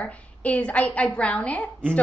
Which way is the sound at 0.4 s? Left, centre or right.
Left.